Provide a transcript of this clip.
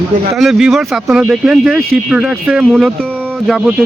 তাহলে ভিউয়ার্স, আপনারা দেখলেন যে শিব প্রোডাক্টসে মূলত যাবতীয়।